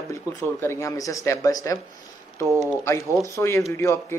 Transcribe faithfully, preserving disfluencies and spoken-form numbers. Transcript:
बिल्कुल सोल्व करेंगे हम इसे step by step. तो I hope so ये वीडियो आपके।